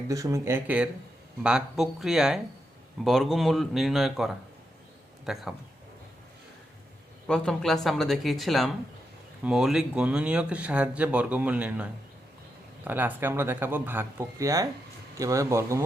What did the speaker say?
1.1-এর ভাগ প্রক্রিয়ায় বর্গমূল নির্ণয় করা দেখাবো। প্রথম ক্লাসে আমরা দেখিয়েছিলাম মৌলিক গুণনীয়কের সাহায্যে বর্গমূল নির্ণয়। তাহলে আজকে আমরা দেখাবো ভাগ প্রক্রিয়ায় কীভাবে বর্গমূল।